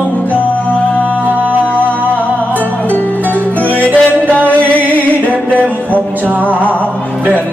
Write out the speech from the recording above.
Ca. Người đến đây đêm đêm phòng trà đèn.